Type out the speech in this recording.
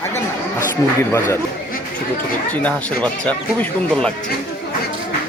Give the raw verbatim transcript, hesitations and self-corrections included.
হাঁস মুরগির বাজার, ছোট ছোট চীনা হাঁসের বাচ্চা, খুবই সুন্দর লাগছে।